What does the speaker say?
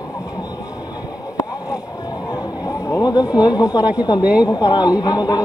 Vamos andando, senão eles vão parar aqui também, vão parar ali, vão mandando.